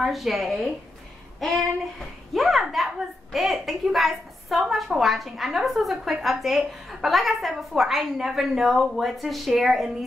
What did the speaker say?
Marjae. And yeah, that was it. Thank you guys so much for watching. I know this was a quick update, but like I said before, I never know what to share in these